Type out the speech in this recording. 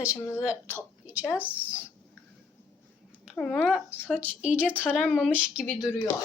Saçımızı toplayacağız. Ama saç iyice taranmamış gibi duruyor.